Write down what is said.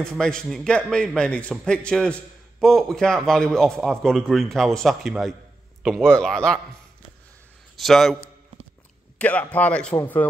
Information you can get me, may need some pictures, but we can't value it off, I've got a green Kawasaki, mate. Don't work like that. So, get that PartX form